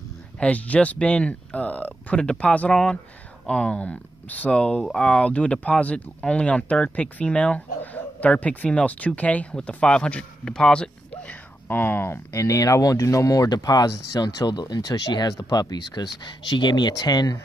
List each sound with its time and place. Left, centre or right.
0.4 s speech: left
2.7 s speech: centre
11.6 s speech: left
12.3 s speech: left